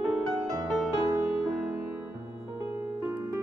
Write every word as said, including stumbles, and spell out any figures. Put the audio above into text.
(no speech)